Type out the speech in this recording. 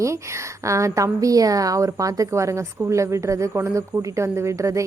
தம்பியை அவர் பார்த்துக்குவாருங்க. ஸ்கூலில் விடுறது, கொண்டு வந்து கூட்டிகிட்டு வந்து விடுறது.